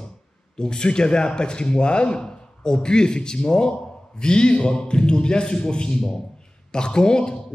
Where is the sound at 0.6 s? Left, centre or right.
Left.